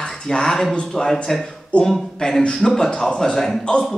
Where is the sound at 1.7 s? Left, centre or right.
Left.